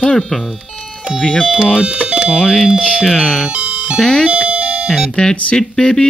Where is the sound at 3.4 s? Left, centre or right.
Right.